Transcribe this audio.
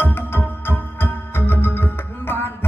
บ้าน